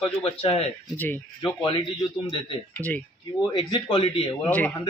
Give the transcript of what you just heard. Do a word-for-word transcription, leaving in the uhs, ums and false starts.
का जो बच्चा है, जी जो क्वालिटी जो तुम देते जी कि वो एग्जिट क्वालिटी है, वो जी। हंड्रेड।